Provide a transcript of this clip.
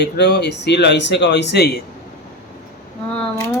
देख रहे हो, ये सील ऐसे का वैसे ही है। हाँ.